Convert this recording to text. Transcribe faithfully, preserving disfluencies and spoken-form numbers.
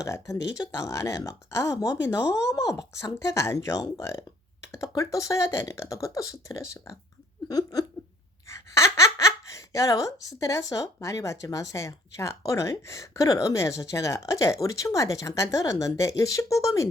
같은데 이 주 동안에 막, 아, 몸이 너무 막 상태가 안 좋은 거예요. 또 글도 써야 되니까 또 그것도 스트레스 받고. 여러분 스트레스 많이 받지 마세요. 자, 오늘 그런 의미에서 제가 어제 우리 친구한테 잠깐 들었는데 이 십구 금인데.